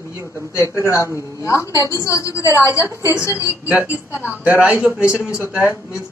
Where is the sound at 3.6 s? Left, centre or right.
Right.